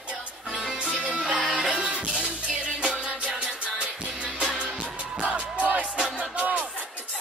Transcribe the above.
눈치는 빠름 인기를 논하자면 안에 있는.